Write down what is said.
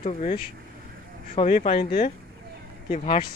বেশ সবই পানিতে কি ভাসছে।